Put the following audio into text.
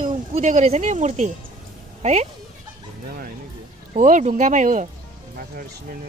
कुदेको रहेछ नि यो मूर्ति है? हो, ढुङ्गामै हो।